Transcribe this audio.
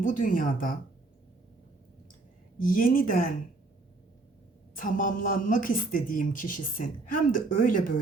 Bu dünyada yeniden tamamlanmak istediğim kişisin. Hem de öyle böyle.